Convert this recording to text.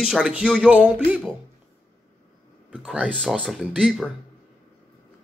He's trying to kill your own people. But Christ saw something deeper.